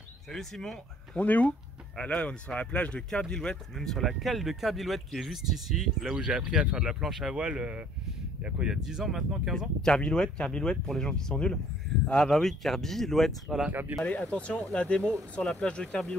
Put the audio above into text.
Salut Simon. On est où? Ah là, on est sur la plage de Kerbilouette, même sur la cale de Kerbilouette qui est juste ici, là où j'ai appris à faire de la planche à voile il y a quoi, il y a 10 ans maintenant, 15 ans? Kerbilouette, Kerbilouette pour les gens qui sont nuls. Ah bah oui, Kerbilouette, voilà. Allez, attention, la démo sur la plage de Kerbilouette.